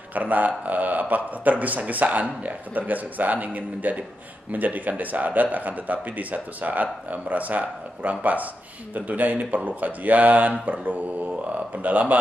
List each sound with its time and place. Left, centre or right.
0.1 s speech: right